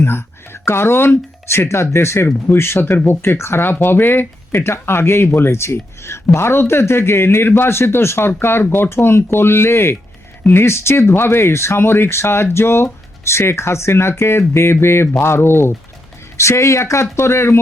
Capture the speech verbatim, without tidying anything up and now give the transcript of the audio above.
না, কারণ সেটা দেশের ভবিষ্যতের পক্ষে খারাপ হবে, এটা আগেই বলেছি। ভারতে থেকে নির্বাসিত সরকার গঠন করলে নিশ্চিতভাবেই সামরিক সাহায্য শেখ হাসিনাকে দেবে ভারত। সেই একাত্তরের।